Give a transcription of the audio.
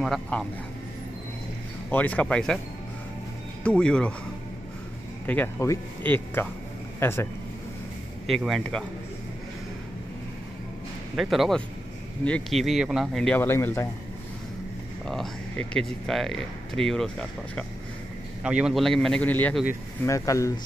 हमारा आम है और इसका प्राइस है 2 यूरो, ठीक है, वो भी एक का, ऐसे एक वेंट का। देखते रहो बस, ये कीवी अपना इंडिया वाला ही मिलता है। 1 kg का है ये, 3 यूरोस के आसपास का। अब ये मत बोलना कि मैंने क्यों नहीं लिया, क्योंकि मैं कल।